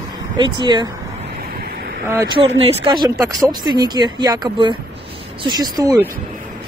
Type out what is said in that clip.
Эти черные, скажем так, собственники якобы существуют.